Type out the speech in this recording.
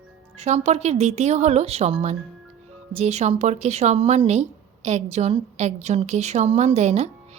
সম্পর্কের দ্বিতীয় হলো সম্মান। যে সম্পর্কে সম্মান নেই, একজন একজনকে সম্মান দেয় না।